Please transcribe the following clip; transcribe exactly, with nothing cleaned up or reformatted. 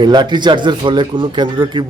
লাঠি চার্জের ফলে কোনো কেন্দ্র কি?